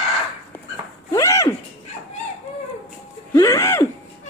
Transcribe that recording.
うん。うん。